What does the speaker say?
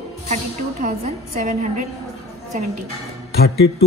32,770. 32.